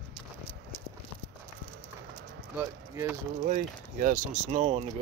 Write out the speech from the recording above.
But you guys ready? You got some snow on the ground.